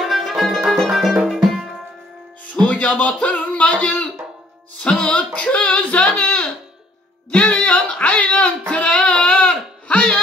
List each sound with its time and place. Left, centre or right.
0.0 s music: centre
2.5 s speech: left
7.2 s a sound: centre